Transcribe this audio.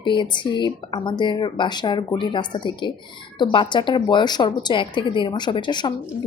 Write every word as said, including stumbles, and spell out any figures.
পেয়েছি আমাদের বাসার গলির রাস্তা থেকে। তো বাচ্চাটার বয়স সর্বোচ্চ এক থেকে দেড় মাস হবে। এটা।